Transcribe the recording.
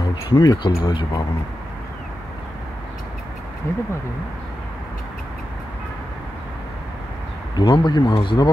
Yavrusunu mu yakaladı acaba bunu? Ne de bağırıyor ya? Dolan bakayım ağzına bak.